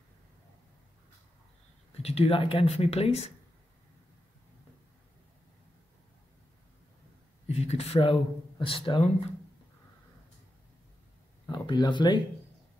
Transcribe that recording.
Could you do that again for me, please? If you could throw a stone, that would be lovely.